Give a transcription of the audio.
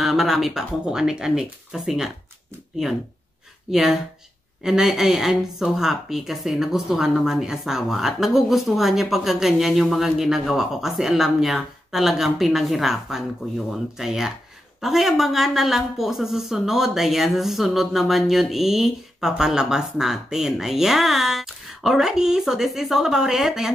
Marami pa akong kung anik-anik. Kasi nga, yun. Yeah. And I'm so happy kasi nagustuhan naman ni asawa. At nagugustuhan niya pagka ganyan yung mga ginagawa ko. Kasi alam niya talagang pinaghirapan ko yun. Kaya, pakiabangan na lang po sa susunod. Ayan, sa susunod naman yun ipapalabas natin. Ayan. Alrighty, so this is all about it. Ayan.